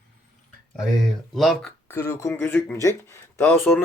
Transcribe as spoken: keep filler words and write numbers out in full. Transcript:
E, lav kırığı kum gözükmeyecek. Daha sonra.